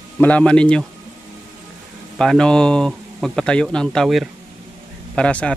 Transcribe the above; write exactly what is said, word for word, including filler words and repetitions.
Malaman ninyo paano magpatayo ng tower para sa